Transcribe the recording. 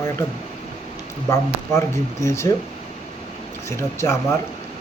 একটা bumper gift দিয়েছে, সেটা হচ্ছে আমার।